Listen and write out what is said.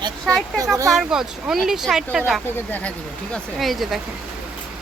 60 টাকা পার গজ, অনলি 60 টাকা। আপনাকে দেখা দিব, ঠিক আছে? এই যে দেখেন।